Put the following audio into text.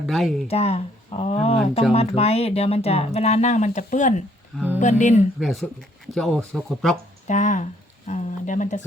ได้ จ้าอ๋อต้องมัดไว้ เดี๋ยวมันจะเวลานั่งมันจะเปื้อน เปื้อนดิน វាจะโอสกปรก จ้าเดี๋ยวมันจะ